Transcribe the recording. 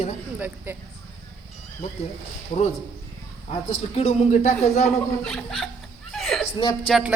ना? बघते. बघते ना रोज. आता तसलं किडू मुंगी टाकत जाऊ नको स्नॅपचॅटला.